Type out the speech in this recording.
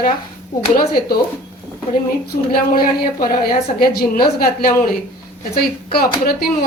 जरा उग्रच येतो, पण मीठ चुरल्यामुळे आणि या सगळ्या जिन्नस घातल्यामुळे त्याचं इतकं अप्रतिम.